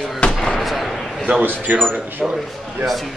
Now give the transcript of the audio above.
That was Tanner had the shot? Yeah.